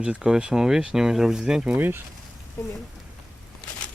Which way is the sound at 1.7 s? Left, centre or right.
Right.